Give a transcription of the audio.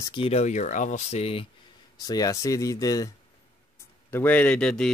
Mosquito, your LC. So yeah, see the way they did these.